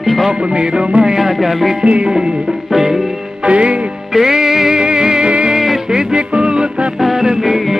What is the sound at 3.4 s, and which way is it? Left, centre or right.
Music, right.